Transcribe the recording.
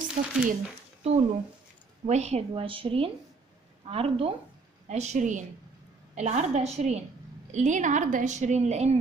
مستطيل طوله 21، عرضه 20. العرض 20. ليه العرض 20؟ لأن.